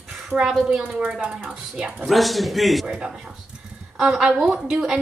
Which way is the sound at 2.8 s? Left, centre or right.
Centre.